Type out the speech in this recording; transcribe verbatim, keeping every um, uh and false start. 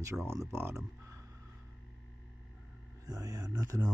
Are all on the bottom. So yeah, nothing else.